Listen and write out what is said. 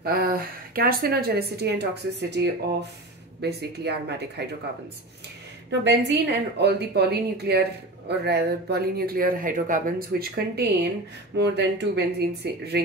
Carcinogenicity and toxicity of basically aromatic hydrocarbons. Now, benzene and all the polynuclear, or rather polynuclear hydrocarbons which contain more than two benzene